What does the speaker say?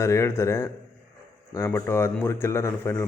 ಹೇಳ್ತಾರೆ. ಬಟ್ 13ಕ್ಕೆಲ್ಲ ನಾನು ಫೈನಲ್.